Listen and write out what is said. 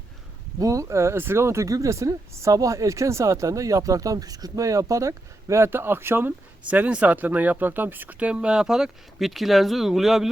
Bu ısırgan otu gübresini sabah erken saatlerinde yapraktan püskürtme yaparak veyahut da akşamın serin saatlerinde yapraktan püskürtme yaparak bitkilerinizi uygulayabilirsiniz.